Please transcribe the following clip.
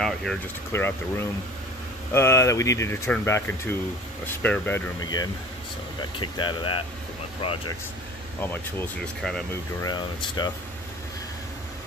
Out here just to clear out the room that we needed to turn back into a spare bedroom again. So I got kicked out of that for my projects. All my tools are just kind of moved around and stuff.